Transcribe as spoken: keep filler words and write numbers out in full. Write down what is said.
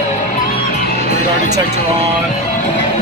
Radar detector on.